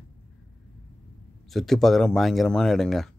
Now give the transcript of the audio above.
சுற்றி பார்க்குற பயங்கரமான இடங்க.